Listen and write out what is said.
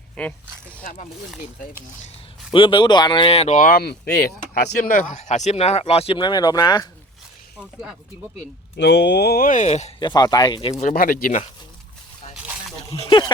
ถามว่ามื้ออื่นเล่นใส่บ่ ปืนไปอุดรไงแม่ดอมนี่หาชิมเลยหาชิมนะรอชิมนะแม่ดอมนะ เอาเสื้อกูกินบ่เป็น โอ้ยจะฝ่าตายยังไม่ได้กินอ่ะ ตาย